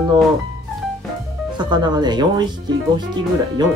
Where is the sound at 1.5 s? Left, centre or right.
Centre.